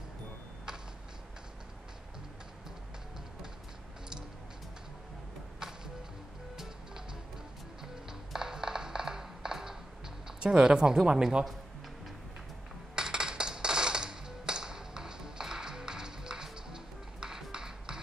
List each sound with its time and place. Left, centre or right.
7.8 s music: centre
12.9 s music: centre